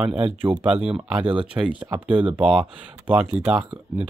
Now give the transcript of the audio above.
Joe Bellingham, Adil Chase, Abdullah Bar, Bradley Dack,